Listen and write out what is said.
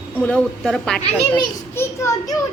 मुलं उत्तर पाठ करतात. छोटी.